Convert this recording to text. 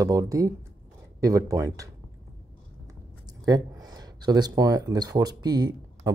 About the pivot point. Okay, so this point, this force P.